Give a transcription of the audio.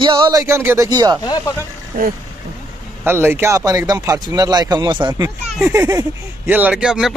ये हो लइकन के देखिए। लड़का अपन एकदम फॉर्च्यूनर लायक हुआ सन। ये लड़के अपने।